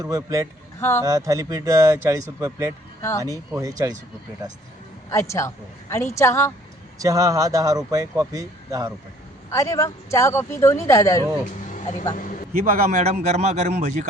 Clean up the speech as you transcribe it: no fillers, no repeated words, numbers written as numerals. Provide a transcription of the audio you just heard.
रुपये प्लेट, थालीपीठ 40 रुपये प्लेट आणि पोहे 40 रुपये प्लेट असते. अच्छा, आणि चहा? चहा हा 10 रुपये, कॉफी 10 रुपये. अरे वा, चहा कॉफी दोन्ही 10-10 रुपये. अरे वा. ही बघा मॅडम, गरमागरम भजी.